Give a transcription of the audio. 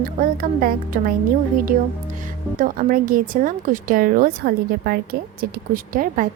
Welcome back to my new video. তো আমরা গিয়েছিলাম কুষ্টিয়ার রোজ হলিডে পার্কে, যেটি কুষ্টিয়ার।